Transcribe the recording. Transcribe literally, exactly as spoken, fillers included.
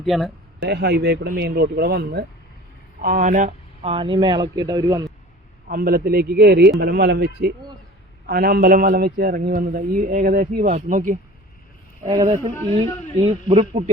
ആണ് ഹൈവേ കൂടെ മെയിൻ റോട്ടിൽ കൂടെ വന്ന് ആന ആനയും മേളൊക്കെ ആയിട്ട് അവർ വന്ന് അമ്പലത്തിലേക്ക് കയറി അമ്പലം വലം വെച്ച് ആന അമ്പലം വലം വെച്ച് ഇറങ്ങി വന്നത് ഈ ഏകദേശം ഈ ഭാഗത്ത് നോക്കി, ഏകദേശം ഈ ഈ ഒരു കുട്ടി.